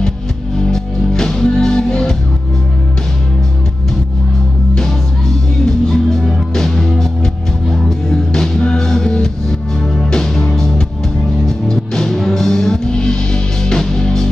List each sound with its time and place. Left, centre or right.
0.7 s music: centre
5.9 s music: centre